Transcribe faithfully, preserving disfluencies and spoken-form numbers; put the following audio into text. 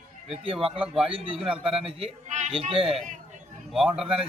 ప్రతి ఒక్కరు గాజులు తీసుకుని వెళ్తారనేసి వెళ్తే బాగుంటుందనేసి.